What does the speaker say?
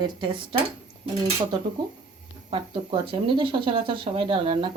টেস্টটা মানে কতটুকু পার্থক্য আছে। এমনিতে সচরাচর সবাই ডাল রান্না।